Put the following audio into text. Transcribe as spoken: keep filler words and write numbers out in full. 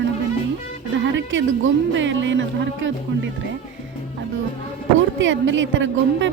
ಬನ್ನಿ. ಅದು ಹರಕೆದು ಗೊಂಬೆ ಎಲ್ಲ ಏನಾದರೂ ಹರಕೆ ಹೊತ್ಕೊಂಡಿದ್ರೆ ಅದು ಪೂರ್ತಿ ಆದಮೇಲೆ ಈ ಥರ ಗೊಂಬೆ.